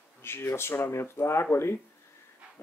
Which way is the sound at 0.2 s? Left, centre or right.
Left.